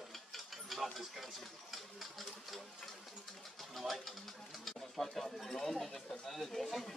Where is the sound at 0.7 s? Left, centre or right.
Centre.